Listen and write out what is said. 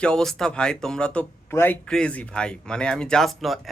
কি অবস্থা ভাই? তোমরা তো পুরাই ক্রেজি ভাই। মানে আমি জাস্ট